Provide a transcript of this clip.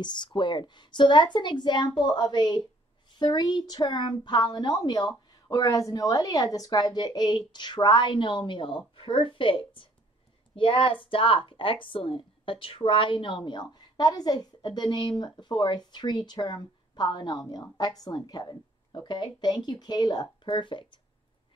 Squared. So that's an example of a three-term polynomial, or as Noelia described it, a trinomial. Perfect. Yes, Doc, excellent. A trinomial. That is the name for a three-term polynomial. Excellent, Kevin. Okay, thank you, Kayla. Perfect.